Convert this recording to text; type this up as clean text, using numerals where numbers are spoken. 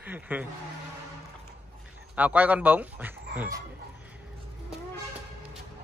À, quay con bống.